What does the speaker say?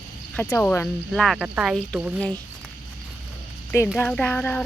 เขาเจ้าอั่นล่ากระต่ายตัวใหญ่ เต้นดาวดาวดาว